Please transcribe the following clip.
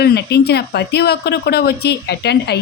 నటించిన ప్రతి ఒక్కరు కూడా వచ్చి అటెండ్.